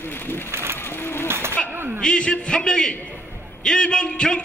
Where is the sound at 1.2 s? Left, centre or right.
Right.